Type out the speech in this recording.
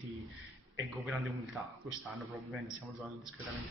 E con grande umiltà. Quest'anno probabilmente stiamo giocando discretamente.